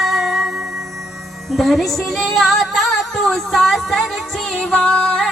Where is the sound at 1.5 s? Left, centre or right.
Centre.